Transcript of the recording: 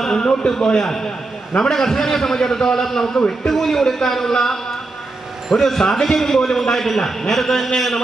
മുന്നോട്ട് പോയാൽ നമ്മുടെ കർഷകനെ സംബന്ധിച്ചിടത്തോളം നമുക്ക് വെട്ടുകൂലി കൊടുക്കാനുള്ള ഒരു സാഹചര്യം പോലും ഉണ്ടായിട്ടില്ല. നേരത്തെ തന്നെ.